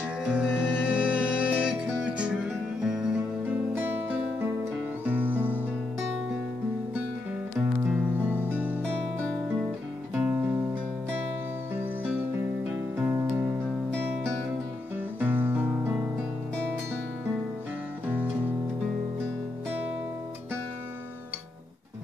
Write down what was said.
Küçülür.